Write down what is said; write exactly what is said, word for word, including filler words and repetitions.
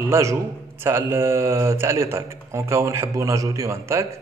L'ajout تاع تاع les tags, en cas où نحبو ناجوتيو un tag.